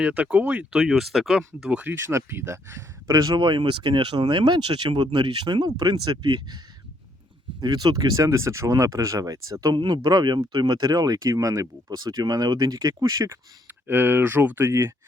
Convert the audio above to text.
Такової, то й ось така двохрічна піде. Приживаємось, звісно, найменше, ніж однорічної, ну, в принципі, відсотків 70, що вона приживеться. То, ну, брав я той матеріал, який в мене був. По суті, в мене один тільки кущик жовтої.